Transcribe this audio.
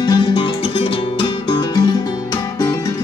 (no speech)